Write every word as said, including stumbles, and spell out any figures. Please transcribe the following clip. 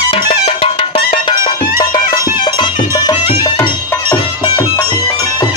(no speech)